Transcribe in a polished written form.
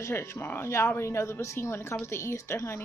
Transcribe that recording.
Church tomorrow. Y'all already know the routine when it comes to Easter, honey.